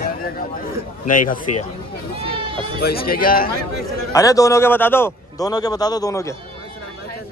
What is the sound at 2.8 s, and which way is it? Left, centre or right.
Speech, left.